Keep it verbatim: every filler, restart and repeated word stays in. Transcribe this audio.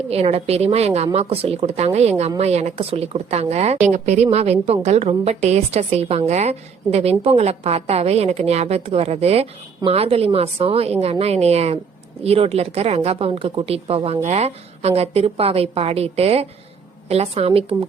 என்னோட பெரியம்மா எங்க அம்மாவுக்கு சொல்லி கொடுத்தாங்க, எங்க அம்மா எனக்கு சொல்லி கொடுத்தாங்க. எங்க பெரியம்மா வெண்பொங்கல் ரொம்ப டேஸ்டா செய்வாங்க. இந்த வெண்பொங்கலை பார்த்தாவே எனக்கு ஞாபகத்துக்கு வர்றது மார்கழி மாசம் எங்க அண்ணா என்னைய ஈரோட்ல இருக்க ரங்காபவனுக்கு கூட்டிட்டு போவாங்க. அங்க திருப்பாவை பாடிட்டு எல்லாம் சாமி கும்பிட்டு.